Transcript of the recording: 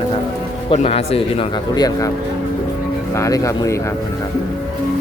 นะครับคนมาหาซื้อพี่น้องครับทุเรียนครับ หลายเลยครับมื้อนี้ครับนะครับ